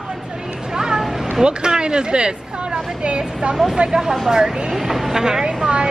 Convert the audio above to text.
What kind is this? It's called Amadeus. It's almost like a Havarti. Very mild.